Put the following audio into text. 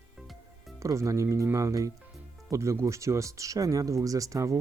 Porównanie minimalnej odległości ostrzenia dwóch zestawów.